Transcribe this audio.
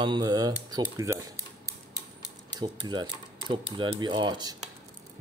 Çok güzel. Çok güzel. Çok güzel bir ağaç.